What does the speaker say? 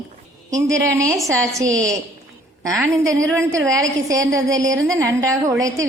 இந்திரனே சாட்சி. நான் இந்த நிறுவனத்தில் வேலைக்கு சேர்ந்ததிலிருந்து நன்றாக உழைத்து.